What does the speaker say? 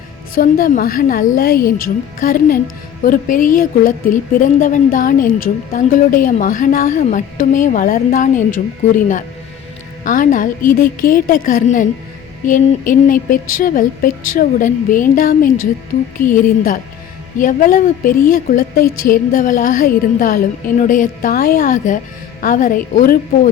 சொந்த மகன் அல்ல என்றும், கர்ணன் ஒரு பெரிய குலத்தில் பிறந்தவன்தான் என்றும், தங்களுடைய மகனாக மட்டுமே வளர்ந்தான் என்றும் கூறினார். ஆனால் இதை கேட்ட கர்ணன், என்னை பெற்றவள் பெற்றவுடன் வேண்டாம் என்று தூக்கி எறிந்தாள். எவ்வளவு பெரிய குலத்தைச் சேர்ந்தவளாக இருந்தாலும் என்னுடைய தாயாக அவரை ஒருபோதும்.